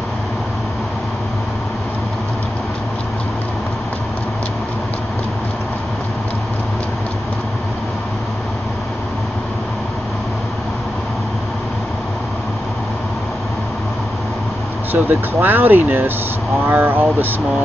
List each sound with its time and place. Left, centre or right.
14.9 s speech: right